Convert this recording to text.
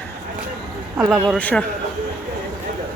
আল্লাহ ভরসা।